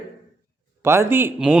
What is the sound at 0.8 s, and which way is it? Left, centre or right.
Speech, right.